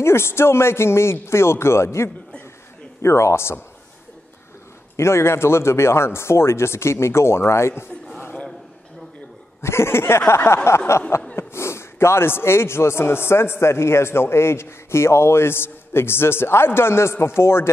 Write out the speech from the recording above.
You're still making me feel good. You're awesome. You know you're going to have to live to be 140 just to keep me going, right? Yeah. God is ageless in the sense that he has no age. He always existed. I've done this before.